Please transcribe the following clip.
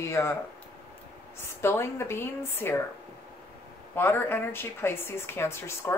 Spilling the beans here. Water energy, Pisces, Cancer, Scorpio.